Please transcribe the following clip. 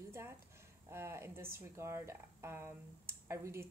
Do that. In this regard, I really